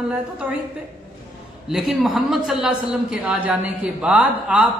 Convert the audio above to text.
लाए तो तौहीद पे। लेकिन मोहम्मद सल्लल्लाहु अलैहि वसल्लम के आ जाने के बाद आप।